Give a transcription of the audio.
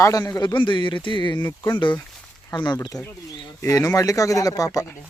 ಕಾಡಾನೆಗಳು ಬಂದು ಈ ರೀತಿ ನುಗ್ಕೊಂಡು ಹಾಳು ಮಾಡಿಬಿಡ್ತವೆ. ಏನೂ ಮಾಡ್ಲಿಕ್ಕಾಗೋದಿಲ್ಲ ಪಾಪ.